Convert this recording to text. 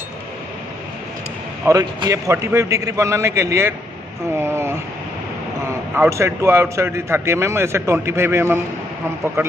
और ये 45 डिग्री बनाने के लिए outside to outside 30 mm, ऐसे 25 mm हम पकड़।